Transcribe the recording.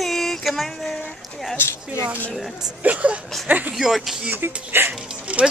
Am I there? Yes, you know I'm there. You're cute.